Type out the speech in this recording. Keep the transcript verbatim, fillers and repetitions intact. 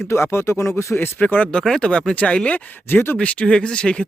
কিন্তু আপাতত কোনো কিছু স্প্রে করার দরকার নেই, তবে আপনি চাইলে যেহেতু বৃষ্টি হয়ে গেছে সেই ক্ষেত্রে।